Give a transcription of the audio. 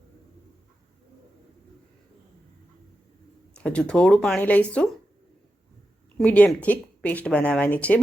હજુ થોડું પાણી લઈશું. Medium thick paste બનાવવાની છે.